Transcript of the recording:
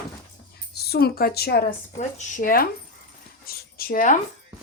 Сумка через плече. Ще.